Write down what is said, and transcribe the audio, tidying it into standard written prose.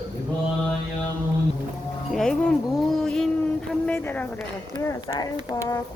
여기는 무인 판매대라 그래갖고요. 쌀과.